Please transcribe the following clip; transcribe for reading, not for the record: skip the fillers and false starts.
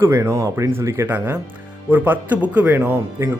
வேணும் அப்படின்னு சொல்லி கேட்டாங்க. ஒரு 10 புக்கு வேணும் எங்கள்.